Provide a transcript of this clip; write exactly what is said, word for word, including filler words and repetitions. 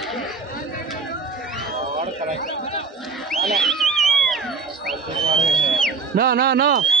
No no no.